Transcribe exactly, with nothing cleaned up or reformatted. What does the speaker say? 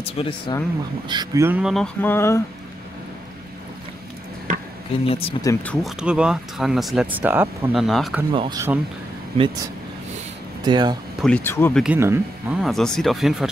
Jetzt würde ich sagen, machen wir, spülen wir nochmal. Gehen jetzt mit dem Tuch drüber, tragen das letzte ab und danach können wir auch schon mit der Politur beginnen. Also es sieht auf jeden Fall